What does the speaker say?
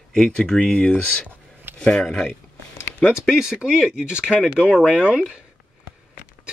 8 degrees Fahrenheit. That's basically it. You just kind of go around,